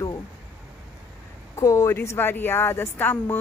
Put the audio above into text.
Cores variadas, tamanho.